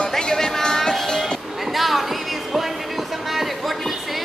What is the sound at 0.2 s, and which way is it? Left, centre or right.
Music, centre.